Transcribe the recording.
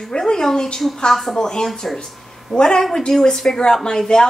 Really only two possible answers. What I would do is figure out my value.